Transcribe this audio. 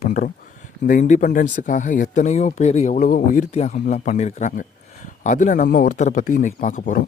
பண்ணுறோம். இந்த இண்டிபெண்டன்ஸுக்காக எத்தனையோ பேர் எவ்வளவோ உயிர் தியாகம்லாம் பண்ணியிருக்கிறாங்க. அதில் நம்ம ஒருத்தரை பற்றி இன்றைக்கி பார்க்க போகிறோம்.